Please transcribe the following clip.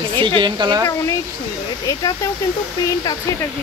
Sea green colour. এটা অনেক সুন্দর, এটাতেও কিন্তু প্রিন্ট আছে, এটার।